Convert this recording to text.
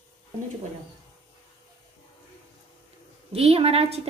चुप हो जाओ। घी हमारा अच्छी।